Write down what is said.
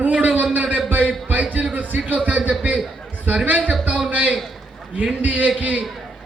370 పైచిలుకు సీట్లు వస్తాయని చెప్పి సర్వేలు చెప్తా ఉన్నాయి. ఎన్డీఏకి.